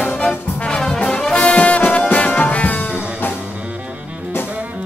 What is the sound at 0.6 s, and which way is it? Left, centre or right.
Brass instrument, left.